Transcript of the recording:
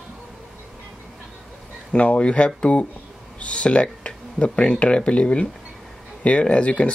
Now you have to select the printer available here. As you can